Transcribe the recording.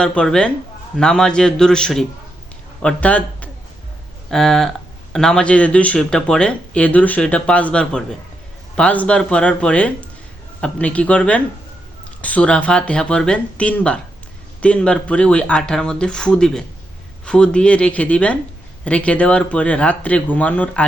পড়বেন নামাজের দুরূদ শরীফ, অর্থাৎ নামাজের যে দুরূদ শরীফটা পড়ে এই দুরূদ শরীফটা পাঁচবার পড়বেন। পাঁচবার পড়ার পরে আপনি কি করবেন, সূরা ফাতিহা পড়বেন তিনবার। তিনবার পরে ওই আঠার মধ্যে ফু দিবেন, ফু দিয়ে রেখে দিবেন। রেখে দেওয়ার পরে রাত্রে ঘুমানোর